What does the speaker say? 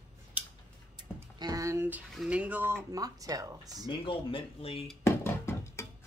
And Mingle mocktails. Mingle Mintly.